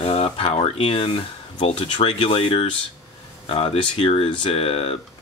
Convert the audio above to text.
Power in, voltage regulators. This here is a